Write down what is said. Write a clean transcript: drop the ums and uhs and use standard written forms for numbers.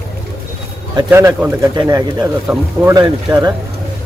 ಅಚಾನಕ್ ಒಂದು ಘಟನೆ ಆಗಿದೆ. ಅದು ಸಂಪೂರ್ಣ ವಿಚಾರ.